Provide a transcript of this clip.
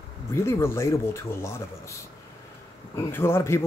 Really relatable to a lot of us. To a lot of people.